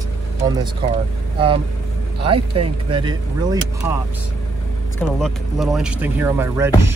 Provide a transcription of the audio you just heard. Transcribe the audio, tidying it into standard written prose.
On this car. I think that it really pops. It's gonna look a little interesting here on my red.